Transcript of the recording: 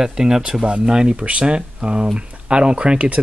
That thing up to about 90%. I don't crank it to